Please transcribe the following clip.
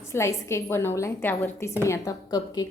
Slice cake बनवला आहे, त्यावरतीच मी आता कप केक.